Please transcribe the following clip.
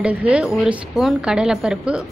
கடுகு, 1 ஸ்பூன் கடலைப்பருப்பு.